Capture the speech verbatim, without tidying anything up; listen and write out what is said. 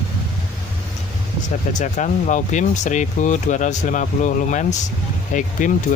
Saya bacakan, low beam seribu dua ratus lima puluh lumens, high beam.